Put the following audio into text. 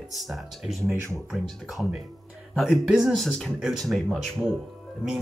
That automation will bring to the economy. Now, if businesses can automate much more, it means